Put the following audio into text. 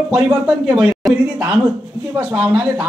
परिवर्तन के भइरहेको धान दिवस भावनाले।